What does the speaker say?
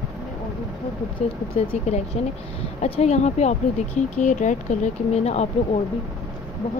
और भी बहुत खूबसूरत खूबसूरत सी कलेक्शन है। अच्छा, यहाँ पे आप लोग देखें कि रेड कलर के में ना आप लोग और भी बहुत।